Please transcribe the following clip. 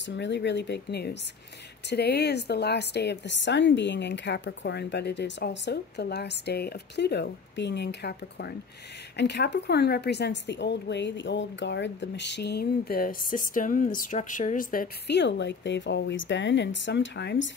Some really, really big news. Today is the last day of the sun being in Capricorn, but it is also the last day of Pluto being in Capricorn. And Capricorn represents the old way, the old guard, the machine, the system, the structures that feel like they've always been and sometimes